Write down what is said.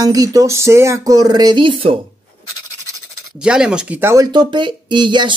Manguito sea corredizo. Ya le hemos quitado el tope y ya es